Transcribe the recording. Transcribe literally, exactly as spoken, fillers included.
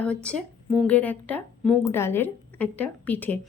হচ্ছে মুগের একটা, মুগ ডালের একটা পিঠে।